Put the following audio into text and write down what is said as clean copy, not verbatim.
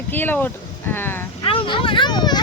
கீழே ஓட்டு. ஆ.